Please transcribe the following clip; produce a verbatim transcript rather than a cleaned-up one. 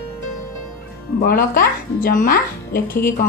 ବଳକା ଜମା ଲେଖିକି କ'ଣ।